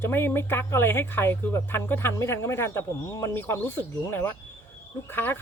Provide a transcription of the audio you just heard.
จะไม่กักอะไรให้ใครคือแบบทันก็ทันไม่ทันก็ไม่ทันแต่ผมมันมีความรู้สึกอยู่ข้างในว่า ลูกค้า